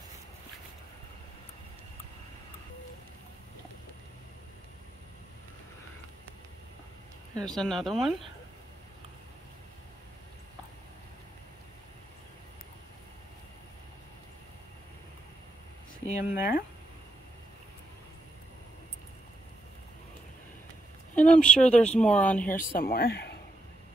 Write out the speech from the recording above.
Here's another one. See him there? And I'm sure there's more on here somewhere.